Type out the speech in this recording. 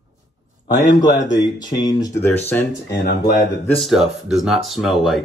I am glad they changed their scent, and I'm glad that this stuff does not smell like